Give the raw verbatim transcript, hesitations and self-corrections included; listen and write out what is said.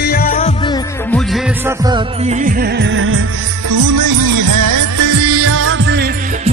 यादें मुझे सताती हैं, तू नहीं है तेरी यादें।